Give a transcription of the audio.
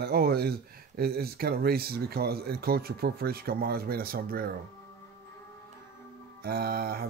Like, oh, it's kind of racist because in cultural appropriation, because Mario's wearing a sombrero. Have